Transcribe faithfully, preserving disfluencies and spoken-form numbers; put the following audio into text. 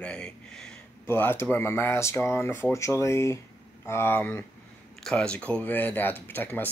But I have to wear my mask on, unfortunately, um, because of COVID. I have to protect myself.